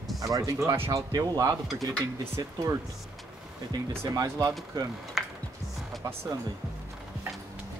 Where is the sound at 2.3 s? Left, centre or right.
Right.